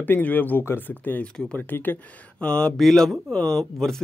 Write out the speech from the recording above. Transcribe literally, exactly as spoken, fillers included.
जो है वो कर सकते हैं इसके ऊपर, ठीक है। बेला वर्सेस।